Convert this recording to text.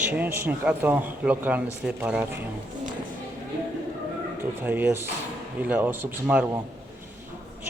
Miesięcznik, a to lokalny z tej parafii. Tutaj jest ile osób zmarło.